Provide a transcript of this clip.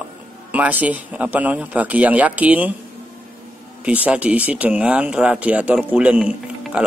Masih apa namanya, bagi yang yakin bisa diisi dengan radiator coolant. Kalau